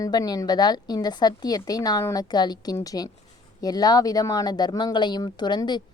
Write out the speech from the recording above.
நண்பன் என்பதால் இந்த சத்தியத்தை நான் உனக்கு அளிக்கின்றேன். எல்லா விதமான தர்மங்களையும் துறந்து.